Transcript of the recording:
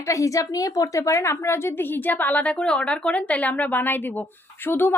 একটা হিজাব নিয়ে পড়তে পারেন। আপনারা যদি হিজাব আলাদা করে অর্ডার করেন তাহলে আমরা বানাই দিব। শুধু।